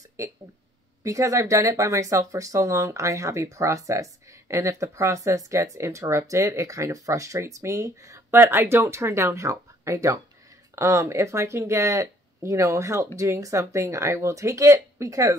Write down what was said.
Because I've done it by myself for so long, I have a process. And if the process gets interrupted, it kind of frustrates me. But I don't turn down help. I don't. If I can get, you know, help doing something, I will take it because